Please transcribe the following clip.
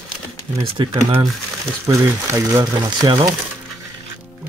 En este canal les puede ayudar demasiado.